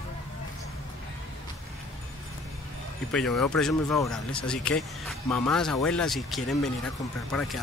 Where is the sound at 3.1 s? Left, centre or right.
Centre.